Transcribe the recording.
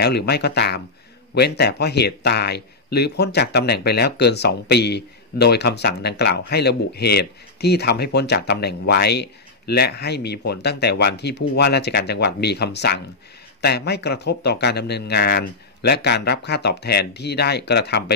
หรือไม่ก็ตาม เว้นแต่เพราะเหตุตายหรือพ้นจากตำแหน่งไปแล้วเกิน2 ปี โดยคำสั่งดังกล่าวให้ระบุเหตุที่ทำให้พ้นจากตำแหน่งไว้ และให้มีผลตั้งแต่วันที่ผู้ว่าราชการจังหวัดมีคำสั่ง แต่ไม่กระทบต่อการดำเนินงาน และการรับค่าตอบแทนที่ได้กระทำไป